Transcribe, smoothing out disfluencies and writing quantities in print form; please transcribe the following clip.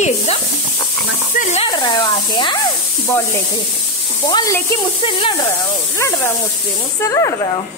एकदम मस्त लड़ रहा हो आके, हाँ? बॉल लेके मुझसे लड़ रहा हो, लड़ रहा हो मुझसे लड़ रहा हो।